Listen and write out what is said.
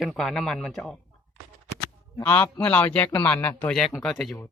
จนกว่าน้ำมันมันจะออก ครับเมื่อเราแยกน้ำมันนะตัวแยกมันก็จะอยู่